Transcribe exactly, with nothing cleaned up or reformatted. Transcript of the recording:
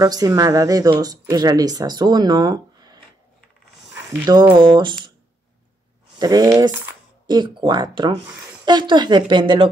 Aproximada de dos y realizas uno, dos, tres y cuatro. Esto es depende de lo